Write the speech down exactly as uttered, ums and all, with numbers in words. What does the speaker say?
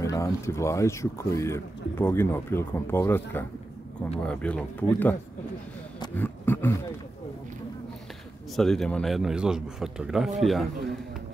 Anti Vlajiću koji je poginuo prilikom povratka konvoja Bijelog puta. Sad idemo na jednu izložbu fotografija.